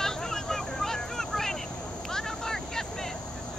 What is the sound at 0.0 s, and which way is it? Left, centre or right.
Vehicle, centre.